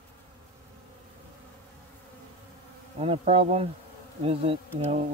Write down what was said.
Only problem is that, you know,